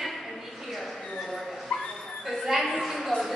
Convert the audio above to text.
And be here and lower down. Because then you can go.